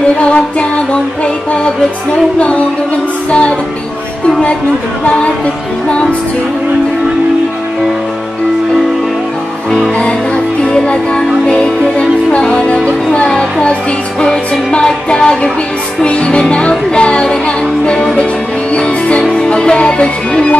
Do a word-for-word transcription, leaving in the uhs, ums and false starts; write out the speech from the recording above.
It all down on paper, it's no longer inside of me, threatening the life it belongs to. And I feel like I'm naked in front of the crowd, 'cause these words in my diary screaming out loud, and I know that you use them however you want.